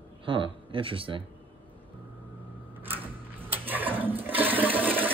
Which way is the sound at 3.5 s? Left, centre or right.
Centre.